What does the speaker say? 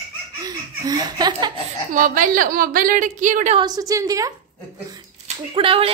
Mobile ଗୋଟେ କିଏ ଗୋଟେ ହସୁଛି ଏମିତିକା କୁକୁଡ଼ା ଭଳିଆ।